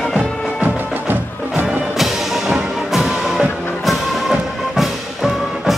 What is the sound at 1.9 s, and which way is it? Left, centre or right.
Music, centre.